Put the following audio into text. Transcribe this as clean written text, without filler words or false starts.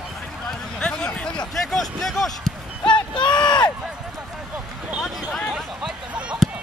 Pied gauche, pied gauche.